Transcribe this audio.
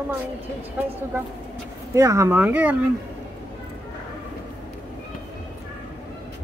Mange? To, tre stykker. Her har mange, Alvin.